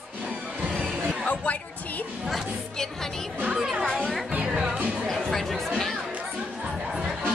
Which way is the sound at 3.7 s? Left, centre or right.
Centre.